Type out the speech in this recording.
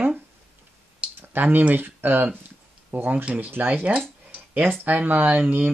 Dann nehme ich, Orange nehme ich gleich erst. Erst einmal nehme